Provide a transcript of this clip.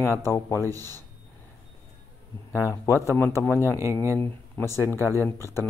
Atau polish. Nah, buat teman-teman yang ingin mesin kalian bertenaga.